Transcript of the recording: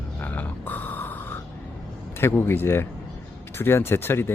태국 이제 두리안 제철이.